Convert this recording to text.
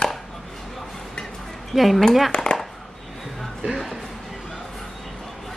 ใหญ่ไหมเนี่ย